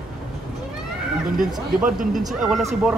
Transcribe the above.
Nandun din, di ba dun din si, wala si Bor.